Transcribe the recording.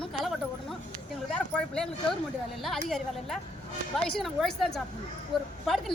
களை கொட்டை ஓட்டணும். எங்களுக்கு வேறு குழப்பில்லை. எங்களுக்கு கவர்மெண்ட் வேலை இல்லை, அதிகாரி வேலை இல்லை. வயசுக்கு நாங்கள் உழைச்சி தான் சாப்பிடணும். ஒரு படுக்க.